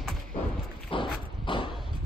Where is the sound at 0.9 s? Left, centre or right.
Left.